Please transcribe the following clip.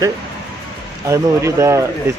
അതൊന്ന് ഒരു ഇതാ.